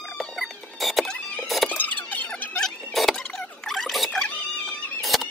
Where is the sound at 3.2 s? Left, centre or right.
Centre.